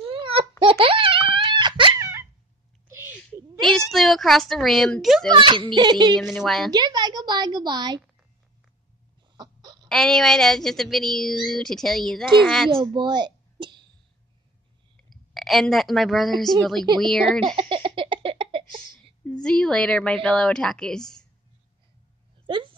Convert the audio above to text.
He just flew across the room, so we shouldn't be seeing him in a while. Goodbye, goodbye, goodbye. Anyway, that was just a video to tell you that. Kiss your butt. And that my brother is really weird. See you later, my fellow otakus.